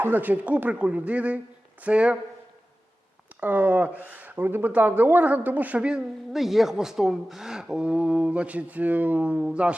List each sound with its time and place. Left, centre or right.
0.0 s speech: right
3.4 s speech: right
6.3 s speech: centre